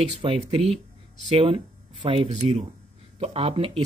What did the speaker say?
653750। तो आपने।